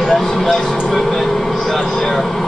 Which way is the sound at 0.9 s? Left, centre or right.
Centre.